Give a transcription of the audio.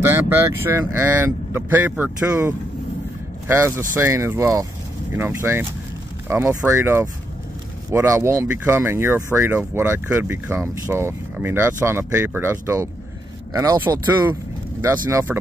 Stamp action, and the paper too has the saying as well. You know what I'm saying? I'm afraid of what I won't become, and you're afraid of what I could become. So, I mean, that's on the paper. That's dope. And also too, that's enough for the